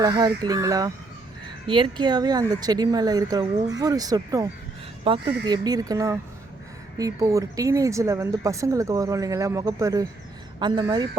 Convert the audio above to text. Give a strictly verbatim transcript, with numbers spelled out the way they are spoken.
அழகாக இருக்கு இல்லைங்களா? இயற்கையாகவே அந்த செடி மேலே இருக்கிற ஒவ்வொரு சொட்டும் பார்க்குறதுக்கு எப்படி இருக்குன்னா, இப்போ ஒரு டீனேஜில் வந்து பசங்களுக்கு வரும் இல்லைங்களா முகப்பரு, அந்த மாதிரி.